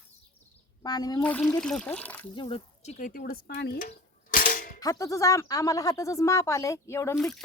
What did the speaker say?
पाणी मी मोजून घेतलं होतं, जेवढं चिक आहे तेवढंच पाणी आहे. हाताचंच आम्हाला हाताचंच माप आलंय एवढं मीठ.